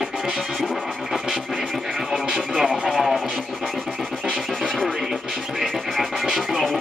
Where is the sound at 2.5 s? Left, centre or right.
Right.